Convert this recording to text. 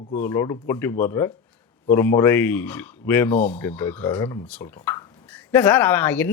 போட்டி போடுற ஒரு முறை வேணும் அப்படின்றதுக்காக நம்ம சொல்கிறோம். இல்லை சார், அவன்.